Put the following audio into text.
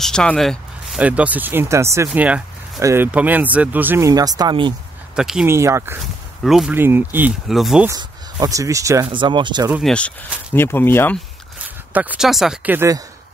Uczęszczany dosyć intensywnie pomiędzy dużymi miastami takimi jak Lublin i Lwów. Oczywiście Zamościa również nie pomijam. Tak w czasach, kiedy